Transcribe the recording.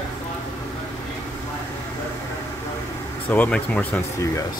So what makes more sense to you guys?